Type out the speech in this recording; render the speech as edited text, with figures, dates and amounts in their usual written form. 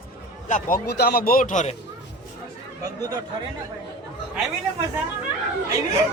એટલે પગું તો આમાં બહુ ઠરે. પગું તો ઠરે ને ભાઈ. આવી ને મજા આવી.